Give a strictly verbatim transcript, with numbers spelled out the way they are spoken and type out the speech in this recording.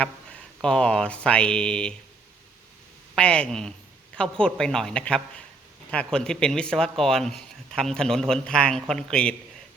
ก็ใส่ แป้งข้าวโพดไปหน่อยนะครับ ถ้าคนที่เป็นวิศวกรทำถนนหนทางคอนกรีต